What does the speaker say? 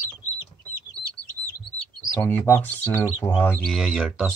종이박스 부화기에 15.